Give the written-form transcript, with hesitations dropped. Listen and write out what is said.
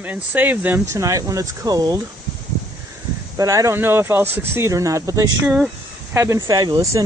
And save them tonight when it's cold. But I don't know if I'll succeed or not, but they sure have been fabulous.